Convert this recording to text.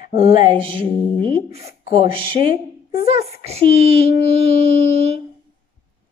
Leží v koši za skříní.